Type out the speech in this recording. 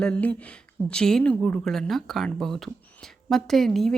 ಅಲ್ಲಲ್ಲಿ ಜೇನುಗೂಡುಗಳನ್ನು ಕಾಣಬಹುದು. ಮತ್ತು ನೀವೇ.